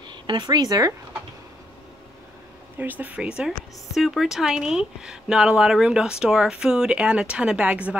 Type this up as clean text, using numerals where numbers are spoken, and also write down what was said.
And a freezer. There's the freezer. Super tiny. Not a lot of room to store food and a ton of bags of